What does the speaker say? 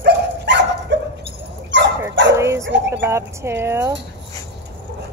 Hercules with the bobtail.